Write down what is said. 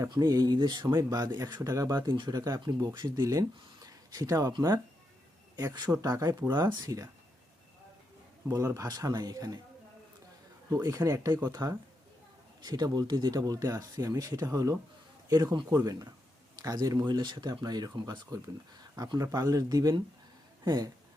আপনি এই ঈদের সময় বা 100 টাকা বা 300 টাকা আপনি বকশিস দিলেন, সেটাও আপনার 100 টাকায় পুরা ছিঁড়া, বলার ভাষা নাই এখানে। তো এখানে একটাই কথা, সেটা বলতে যেটা বলতে আসছি আমি, সেটা হলো এরকম করবেন না। কাজের মহিলার সাথে আপনারা এরকম কাজ করবেন না। আপনারা পারলে দিবেন, হ্যাঁ।